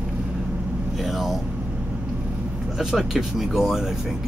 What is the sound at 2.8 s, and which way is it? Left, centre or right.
Speech, centre.